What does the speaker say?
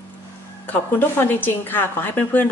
ขอบคุณทุกคนจริงๆค่ะ ขอให้เพื่อนๆ